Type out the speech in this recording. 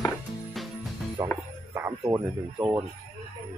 สองสามโซนหรือหนึ่งโซน